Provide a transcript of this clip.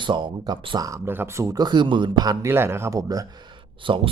2 กับ 3 นะครับ สูตรก็คือหมื่นพันนี่แหละนะครับผมนะ2